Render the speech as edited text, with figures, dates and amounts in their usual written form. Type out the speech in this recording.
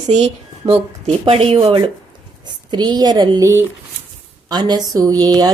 ಮುಕ್ತಿ ಪಡೆಯುವವಳು. ಸ್ತ್ರೀಯರಲ್ಲಿ ಅನಸೂಯೆ.